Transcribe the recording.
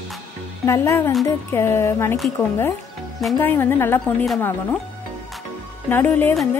நல்லா வந்து வணக்கிக்கோங்க. வெங்காயம் வந்து நல்லா பொன்னிறமாகணும். நடுவுலே வந்து